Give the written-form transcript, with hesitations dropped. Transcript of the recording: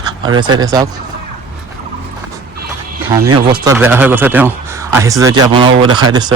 আৰু এই চাইডে চাওক, ঘামি অৱস্থা বেয়া হৈ গৈছে। তেওঁ আহিছে যেতিয়া আপোনালোকো দেখাই দিছোঁ।